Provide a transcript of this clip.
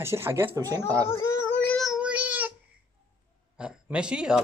هشيل حاجات فمش هينفع اخده. ماشي يلا.